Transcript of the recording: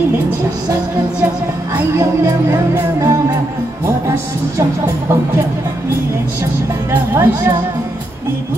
面前撒个娇，哎呦喵喵喵喵喵，我的心脏蹦蹦跳，迷恋上你的坏笑。你不。